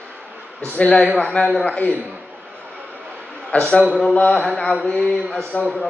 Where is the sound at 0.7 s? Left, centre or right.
Left.